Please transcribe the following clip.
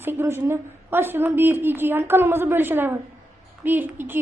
Sektir şimdi. Başlayalım. 1, 2, yani kanalımızda böyle şeyler var. 1, 2.